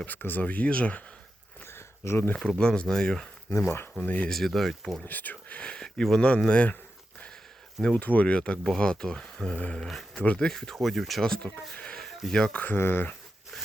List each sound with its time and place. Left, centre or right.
0.0 s speech: left
1.6 s a sound: left
2.3 s speech: centre
4.0 s speech: left
4.3 s speech: centre
5.0 s speech: left
7.9 s speech: left
11.7 s a sound: centre
12.5 s speech: left